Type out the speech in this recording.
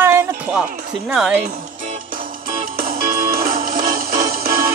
9 o'clock tonight.